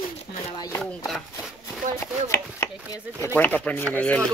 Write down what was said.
Mala bayunca. Te cuenta, pues, niña Nayeli.